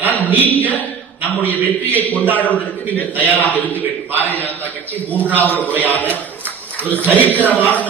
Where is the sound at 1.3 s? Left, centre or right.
Left.